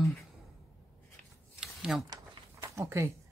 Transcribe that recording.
No. Okay.